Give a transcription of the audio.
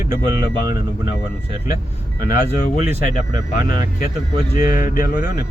Double બારણાનું બનાવવાનું છે એટલે. અને આજ ઓલી સાઈડ આપણે ભાના ખેતર કોઈ જે ડેલો રહ્યો ને.